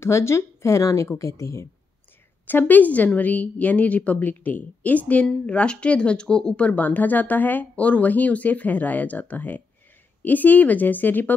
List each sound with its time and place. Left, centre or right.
0.0 s a woman's voice: left
2.4 s a woman's voice: left